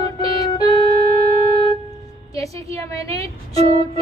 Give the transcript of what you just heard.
छोटे पा। कैसे किया मैंने? छोटे।